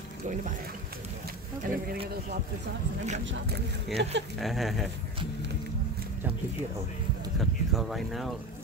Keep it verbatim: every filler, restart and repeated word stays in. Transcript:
Going to buy it. And then we're gonna get those lobster socks and I'm done shopping. Yeah. ចាំតិចទៀតអូន because because right now.